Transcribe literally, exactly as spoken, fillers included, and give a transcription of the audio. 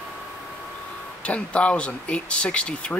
ten thousand eight hundred sixty-three.